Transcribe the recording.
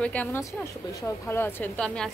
সবাই কেমন আছেন? আশা করি সবাই ভালো আছেন। তো আমি